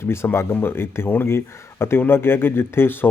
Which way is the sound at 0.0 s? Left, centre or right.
Left.